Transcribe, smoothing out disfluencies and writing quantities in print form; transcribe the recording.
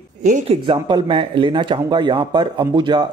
एक एग्जाम्पल मैं लेना चाहूंगा यहां पर अंबुजा।